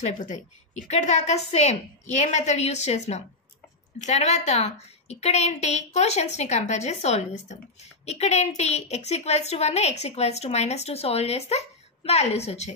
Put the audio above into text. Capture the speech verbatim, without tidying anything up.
అయిపోతాయి. ఇక్కడ దాకా సేమ్ ఏ మెథడ్ యూస్ చేసినాం. తర్వాత ఇక్కడ ఏంటి, కోషన్స్ని కంపేర్ చేసి సాల్వ్ చేస్తాం. ఇక్కడ ఏంటి, x equals to one, x equals to minus two solve చేస్తే వాల్యూస్ వచ్చాయి.